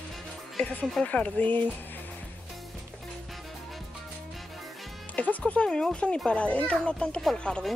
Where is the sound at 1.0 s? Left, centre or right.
Left.